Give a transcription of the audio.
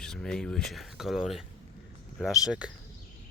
Zmieniły się kolory blaszek.